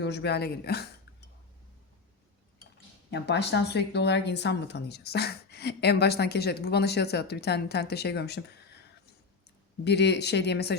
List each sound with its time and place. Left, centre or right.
0.0 s a woman's voice: left
3.1 s a woman's voice: left
9.8 s a woman's voice: left